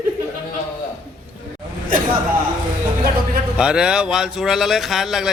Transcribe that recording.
अरे वाल सोडायला लय खायला लागला.